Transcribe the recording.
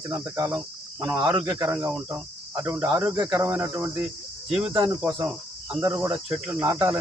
కాలం మనం ఆరోగ్యకరంగా ఉంటాం. అటువంటి ఆరోగ్యకరమైనటువంటి జీవితాన్ని కోసం అందరూ కూడా చెట్లు నాటాలని.